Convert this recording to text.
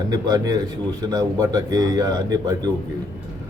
अन्य अन्य शिवसेना उबाठा के या अन्य पार्टियों के।